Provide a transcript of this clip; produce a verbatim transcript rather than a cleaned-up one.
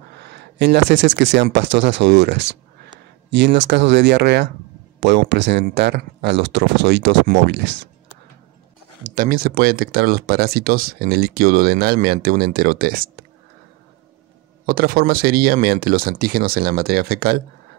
En las heces que sean pastosas o duras. Y en los casos de diarrea podemos presentar a los trofozoitos móviles. También se puede detectar a los parásitos en el líquido duodenal mediante un enterotest. Otra forma sería mediante los antígenos en la materia fecal.